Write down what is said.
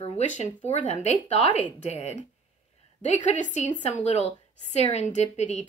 Fruition for them. They thought it did. They could have seen some little serendipity.